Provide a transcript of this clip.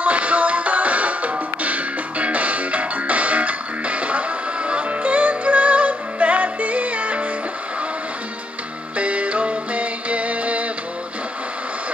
My shoulder. Pero me llevo.